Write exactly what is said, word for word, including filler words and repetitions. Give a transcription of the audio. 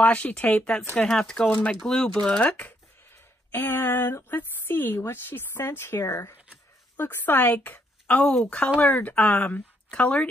Washi tape that's gonna have to go in my glue book. And let's see what she sent here. Looks like, oh, colored, um, colored